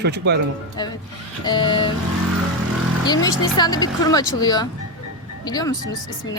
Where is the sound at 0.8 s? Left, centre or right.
Centre.